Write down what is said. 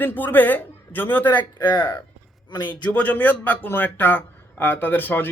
দিন পূর্বে জমিয়তের এক মানে যুব জমিয়ত বা কোনো একটা তাদের সহযোগী।